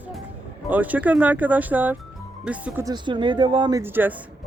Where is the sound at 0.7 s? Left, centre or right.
Centre.